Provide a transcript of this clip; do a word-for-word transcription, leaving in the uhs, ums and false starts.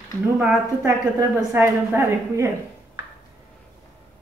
Numai atâta că trebuie să ai răbdare cu el.